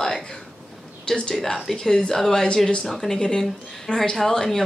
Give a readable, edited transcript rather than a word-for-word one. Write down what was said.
Like, just do that, because otherwise you're just not going to get in a hotel and you're